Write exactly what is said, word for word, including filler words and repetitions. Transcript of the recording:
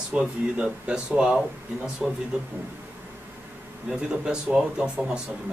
Sua vida pessoal e na sua vida pública. Minha vida pessoal, eu tenho uma formação de